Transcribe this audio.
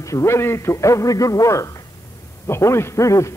Ready to every good work. The Holy Spirit is